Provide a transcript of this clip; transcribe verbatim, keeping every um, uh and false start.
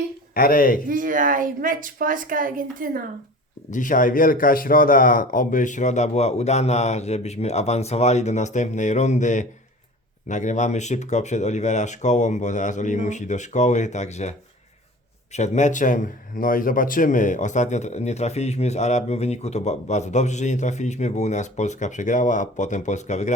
Arek, Dzisiaj mecz Polska-Argentyna. Dzisiaj wielka środa, oby środa była udana, żebyśmy awansowali do następnej rundy. Nagrywamy szybko przed Olivera szkołą, bo zaraz Oli No. musi do szkoły, także przed meczem. No i zobaczymy. Ostatnio tr- nie trafiliśmy z Arabią w wyniku, to ba- bardzo dobrze, że nie trafiliśmy, bo u nas Polska przegrała, a potem Polska wygrała.